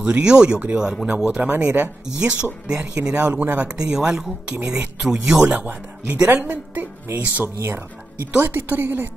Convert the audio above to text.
Pudrió, yo creo, de alguna u otra manera, y eso de haber generado alguna bacteria o algo que me destruyó la guata. Literalmente me hizo mierda. Y toda esta historia que les estoy